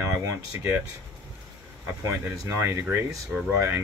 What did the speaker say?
Now I want to get a point that is 90 degrees, or a right angle.